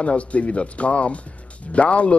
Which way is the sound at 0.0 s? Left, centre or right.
Left.